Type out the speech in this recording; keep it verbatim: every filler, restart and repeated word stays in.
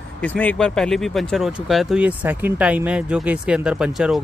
इसमें एक बार पहले भी पंचर हो चुका है, तो ये सेकंड टाइम है जो कि इसके अंदर पंचर हो।